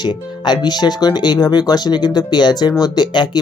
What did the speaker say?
আর বিশ্বাস করেন, এইভাবে কষালে কিন্তু পেঁয়াজের মধ্যে।